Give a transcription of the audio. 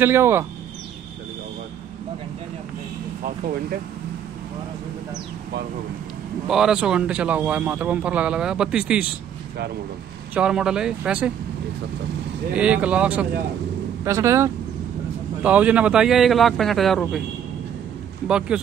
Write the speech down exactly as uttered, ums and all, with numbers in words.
चल गया होगा, चल गया होगा सात सौ घंटे, बारह सौ घंटे, बारह सौ घंटे चला हुआ है मात्र। बम्पर लगा लगाया बत्तीस तीस, चार मॉडल, चार मॉडल है। पैसे एक सत्तर, एक लाख सत्तर पैंसठ हजार। तो आओ जी ने बताइए एक लाख पैंसठ हजार रुपये। बाकी।